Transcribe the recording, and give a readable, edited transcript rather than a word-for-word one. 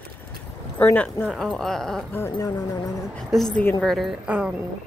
Or not, oh, no. This is the inverter.